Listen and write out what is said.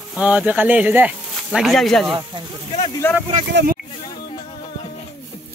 অঁ, তুই কালি আহিছে দে, লাগি যা পিছে আজি। ডিলাৰৰ পৰা।